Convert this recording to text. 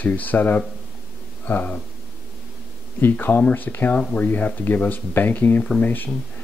To set up e-commerce account where you have to give us banking information.